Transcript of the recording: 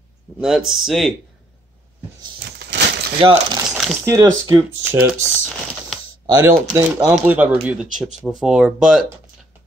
Let's see. I got Tostito Scoop chips. I don't believe I reviewed the chips before, but